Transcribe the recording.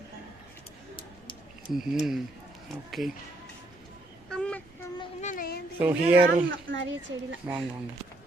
Okay. So here நிறைய செடிலாம். வாங்க வாங்க.